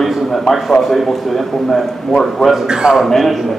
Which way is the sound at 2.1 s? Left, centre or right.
Centre.